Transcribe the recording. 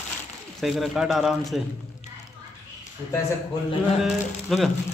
सही करे काट आराम से। उतना से खोल लेना। अरे रुक।